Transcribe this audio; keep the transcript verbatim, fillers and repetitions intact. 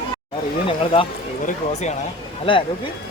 ഇത് ഞങ്ങളിതാ river cross ചെയ്യണേ, അല്ലേ? നോക്ക്.